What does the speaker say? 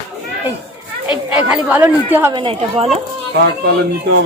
এই এই এই খালি বলো নিতে হবে না এটা, বলো। থাক তাহলে নিতে হবে।